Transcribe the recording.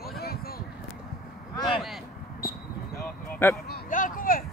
Hup.